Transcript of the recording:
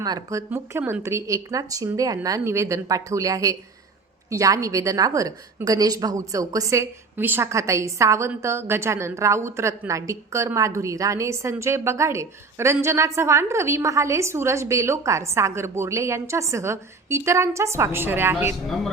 मार्फत मुख्यमंत्री एकनाथ शिंदे यांना निवेदन पाठवले आहे. या निवेदनावर गणेश भाऊ चौकसे, विशाखाताई सावंत, गजानन राऊत, रत्ना डिक्कर, माधुरी राणे, संजय बगाडे, रंजना चव्हाण, रवी महाले, सूरज बेलोकार, सागर बोरले यांच्यासह इतरांच्या स्वाक्षऱ्या आहेत. नम्र.